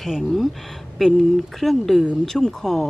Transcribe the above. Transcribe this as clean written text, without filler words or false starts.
ข็ง เป็นเครื่องดื่มชุ่มคอ